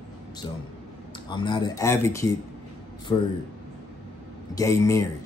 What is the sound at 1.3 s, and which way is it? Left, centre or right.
Speech, centre.